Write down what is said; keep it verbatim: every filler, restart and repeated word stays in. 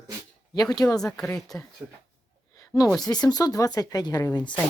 Я хотіла закрити. Це- Ну ось вісімсот двадцять п'ять гривень. Сань.